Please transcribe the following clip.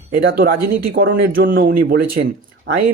এটা তো রাজনীতিকরণের জন্য উনি বলেছেন। আইন।